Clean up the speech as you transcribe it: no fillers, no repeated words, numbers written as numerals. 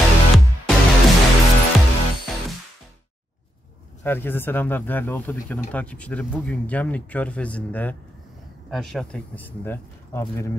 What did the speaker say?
Herkese selamlar değerli Olta Dükkanım takipçileri. Bugün Gemlik Körfezi'nde Erşah Teknesi'nde abilerimiz.